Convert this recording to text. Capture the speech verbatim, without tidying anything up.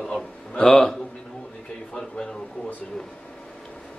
الأرض، فماذا آه. المطلوب منه لكي يفرق بين الركوع والسجود؟